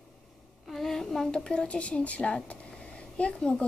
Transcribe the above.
Ale mam dopiero 10 lat. Jak mogę